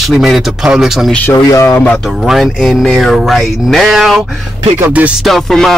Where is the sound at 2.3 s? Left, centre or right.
Centre.